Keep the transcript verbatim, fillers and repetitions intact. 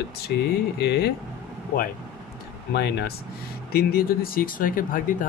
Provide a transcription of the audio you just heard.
Three A Y minus তিন দিয়ে যদি সিক্স ওয়াইকে ভাগ দিই।